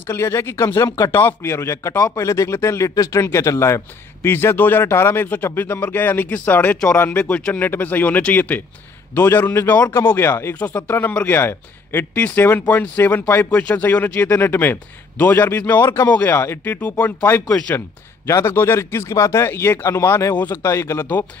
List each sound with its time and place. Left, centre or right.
0.0 s speech: left
10.5 s speech: centre
14.3 s speech: left
17.5 s speech: centre
17.7 s speech: left
20.3 s speech: left
20.6 s speech: left